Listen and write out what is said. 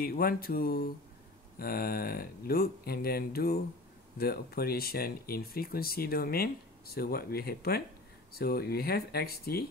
Want to look and then do the operation in frequency domain. So what will happen? So we have xt.